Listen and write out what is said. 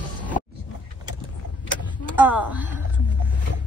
Oh.